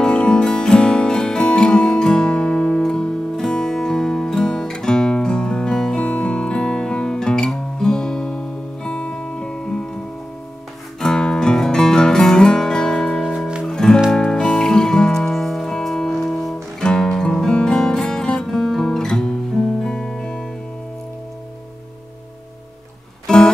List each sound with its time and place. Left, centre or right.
0.0 s music: centre
11.0 s music: centre
23.2 s music: centre